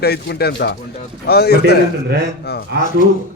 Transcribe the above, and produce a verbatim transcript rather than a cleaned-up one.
ಐದು ಕುಂಟೆ ಅಂತ ಆ, ಬಟ್ ಇರ್ತದೆ. ಏನಂತಂದ್ರೆ ಅದು.